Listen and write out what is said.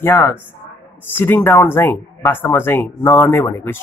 यहाँ sitting down चाहिँ वास्तवमा चाहिँ नगर्ने भनेको।